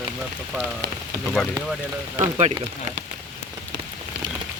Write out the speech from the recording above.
പാടിയാലോ? ആ, പാടിക്കോ.